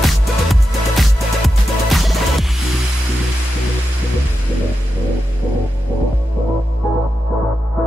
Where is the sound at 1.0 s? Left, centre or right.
Centre.